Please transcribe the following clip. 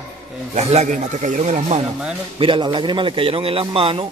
Las lágrimas te cayeron en las manos. Mira, las lágrimas le cayeron en las manos.